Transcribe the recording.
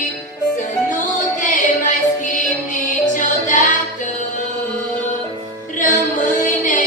Să nu te mai schimbi niciodată, rămâi.